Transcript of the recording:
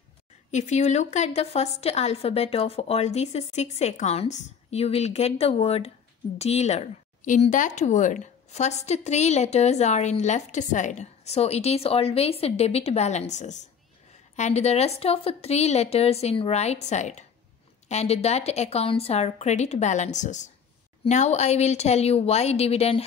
If you look at the first alphabet of all these 6 accounts, you will get the word dealer. In that word, first 3 letters are in left side, so it is always debit balances, and the rest of 3 letters in right side, and that accounts are credit balances. Now I will tell you why dividend